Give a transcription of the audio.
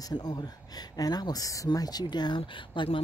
In order, and I will smite you down like my